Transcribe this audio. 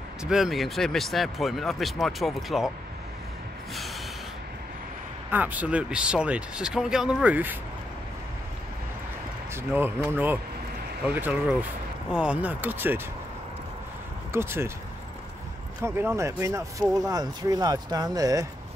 to Birmingham because they've missed their appointment. I've missed my 12 o'clock. Absolutely solid. Says, can't we get on the roof? I said, no, no, no. Can't get on the roof. Oh no, gutted. Gutted. Can't get on it. Me and that four lads and three lads down there.